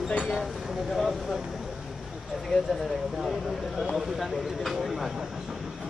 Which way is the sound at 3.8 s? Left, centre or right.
Centre.